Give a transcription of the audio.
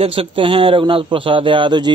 देख सकते हैं रघुनाथ प्रसाद यादव जी।